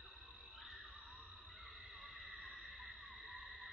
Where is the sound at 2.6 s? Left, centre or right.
Centre.